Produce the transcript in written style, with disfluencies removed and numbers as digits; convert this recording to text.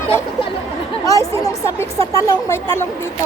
Ay, sinong sabik sa talong? May talong dito.